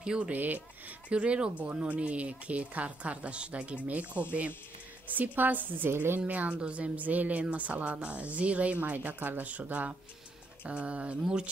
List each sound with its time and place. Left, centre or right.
0.0 s speech: centre
0.3 s a woman's voice: right
1.1 s a woman's voice: right
5.9 s speech: right
6.3 s a woman's voice: right